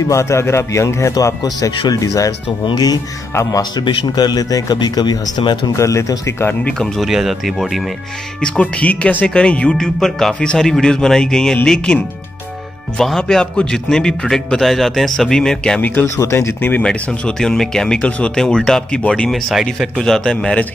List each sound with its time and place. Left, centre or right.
0.1 s a man's voice: left
1.4 s speech: left
2.7 s speech: left
3.3 s speech: left
3.7 s speech: left
5.7 s a man's voice: left
6.7 s a man's voice: centre
7.1 s speech: centre
8.4 s a man's voice: centre
15.8 s speech: left
16.2 s speech: left
16.8 s a man's voice: centre
19.5 s speech: centre
20.0 s a man's voice: centre